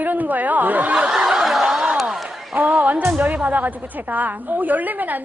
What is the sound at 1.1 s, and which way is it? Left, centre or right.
Snicker, centre.